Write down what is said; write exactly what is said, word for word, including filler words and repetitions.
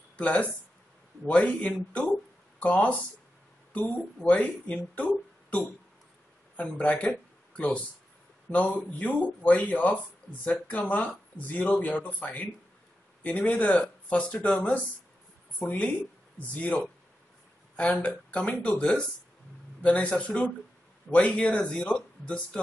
Plus y into cos two y into two and bracket close. Now uy of z comma zero we have to find. Anyway, the first term is fully zero, and coming to this, when I substitute y here as zero, this term